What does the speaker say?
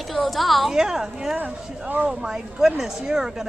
Like a little doll. Yeah. Oh my goodness, you're going to.